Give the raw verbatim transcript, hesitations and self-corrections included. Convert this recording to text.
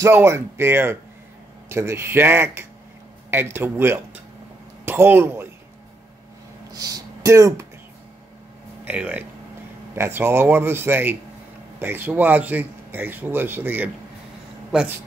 So unfair to the Shaq and to Wilt. Totally. Stupid. Anyway, that's all I wanted to say. Thanks for watching. Thanks for listening. And let's